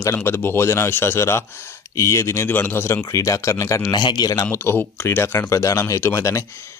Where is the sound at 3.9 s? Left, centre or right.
Left.